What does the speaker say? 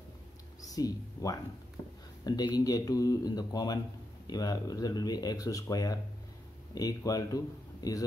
c1. Then taking a 2 in the common, your result will be x square equal to z.